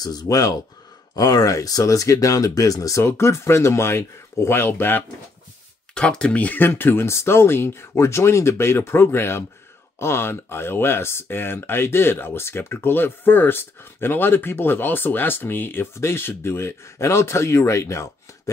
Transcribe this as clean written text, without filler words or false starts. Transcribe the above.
As well. All right, so let's get down to business. So a good friend of mine a while back talked to me into installing or joining the beta program on iOS, and I did. I was skeptical at first, and a lot of people have also asked me if they should do it, and I'll tell you right now,